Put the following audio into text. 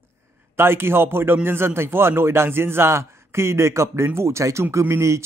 Tại kỳ họp Hội đồng Nhân dân thành phố Hà Nội đang diễn ra, khi đề cập đến vụ cháy chung cư mini.